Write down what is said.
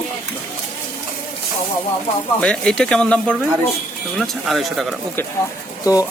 ভাইয়া এটা কেমন দাম পড়বে? এগুলো হচ্ছে 250 টাকা। ওকে, তো।